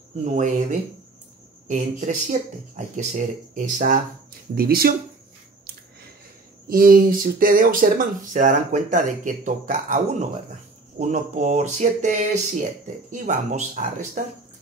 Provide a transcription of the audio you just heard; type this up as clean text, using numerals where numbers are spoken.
9 entre 7. Hay que hacer esa división. Y si ustedes observan, se darán cuenta de que toca a 1, ¿verdad? 1 por 7 es 7. Y vamos a restar.